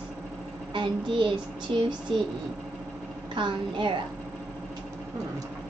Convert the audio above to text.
And D is 2 CE, Common Era.